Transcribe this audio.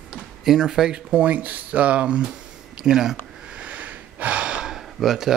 Interface points, you know. But